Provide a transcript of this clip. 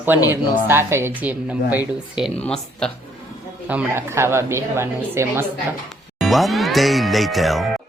પનીરનું શાક હજી એમને પડ્યું છે ને મસ્ત. હમણાં ખાવા બેસવાનું છે મસ્ત. One day later.